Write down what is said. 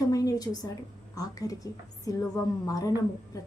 చూశాడు. ఆఖరికి సిలువ మరణము.